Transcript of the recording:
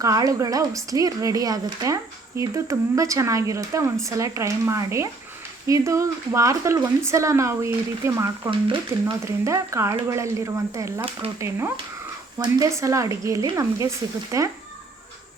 ಕಾಳುಗಳ ಉಸ್ಲಿ ರೆಡಿ ಆಗುತ್ತೆ. ಇದು ತುಂಬ ಚೆನ್ನಾಗಿರುತ್ತೆ, ಒಂದು ಸಲ ಟ್ರೈ ಮಾಡಿ. ಇದು ವಾರದಲ್ಲಿ ಒಂದು ಸಲ ನಾವು ಈ ರೀತಿ ಮಾಡಿಕೊಂಡು ತಿನ್ನೋದ್ರಿಂದ ಕಾಳುಗಳಲ್ಲಿರುವಂಥ ಎಲ್ಲ ಪ್ರೋಟೀನು ಒಂದೇ ಸಲ ಅಡುಗೆಯಲ್ಲಿ ನಮಗೆ ಸಿಗುತ್ತೆ.